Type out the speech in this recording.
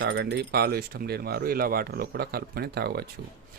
తాగండి. పాలు ఇష్టం లేని వారు ఇలా వాటర్లో కూడా కలుపుకొని తాగవచ్చు.